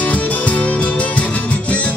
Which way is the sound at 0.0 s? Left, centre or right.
Left.